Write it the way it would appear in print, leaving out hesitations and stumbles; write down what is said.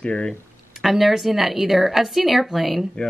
Scary. I've never seen that either. I've seen Airplane. Yeah.